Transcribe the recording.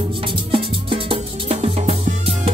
(no speech)